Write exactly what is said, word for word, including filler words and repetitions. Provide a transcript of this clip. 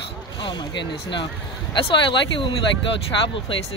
Oh my goodness, no. That's why I like it when we like go travel places.